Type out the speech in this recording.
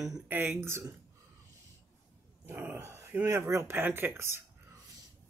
And eggs. And, oh, you don't have real pancakes.